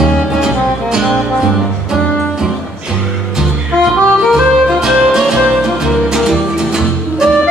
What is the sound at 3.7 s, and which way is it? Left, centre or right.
Music, centre.